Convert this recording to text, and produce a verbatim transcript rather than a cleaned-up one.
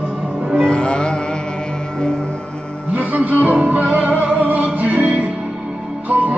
Listen to the melody. 'Cause